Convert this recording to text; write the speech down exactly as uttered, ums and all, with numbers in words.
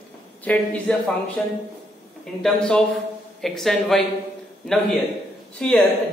Z is a function in terms of x and y. Now here, here.